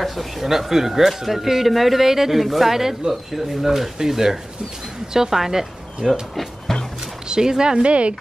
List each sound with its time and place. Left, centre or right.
0.0 s speech: centre
6.7 s music: centre
7.2 s speech: right
7.8 s speech: right